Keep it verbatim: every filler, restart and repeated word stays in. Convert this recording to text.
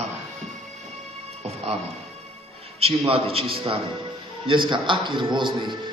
Amen. Of amen. Či mladí, či starí. Dneska akých rôznych.